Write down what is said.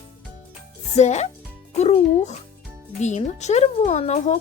Це круг. Він червоного.